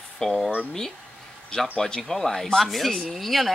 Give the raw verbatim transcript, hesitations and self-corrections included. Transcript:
Forme, já pode enrolar, é isso mesmo? Macinho, né?